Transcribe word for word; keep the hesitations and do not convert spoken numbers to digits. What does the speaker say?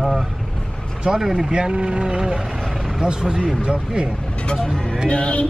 चल्यो भने बिहान दस बजी हिँड्छ कि, दस बजी हिँडेर यहाँ।